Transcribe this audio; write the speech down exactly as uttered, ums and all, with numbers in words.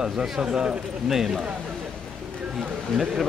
Za sada nema. I ne treba.